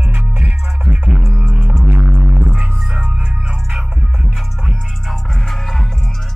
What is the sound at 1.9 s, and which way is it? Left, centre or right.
Music, right.